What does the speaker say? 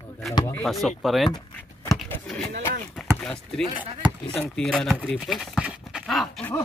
Dalawa. Pasok pa rin. Last 3 na lang. Last 3. Isang tira ng 3 points.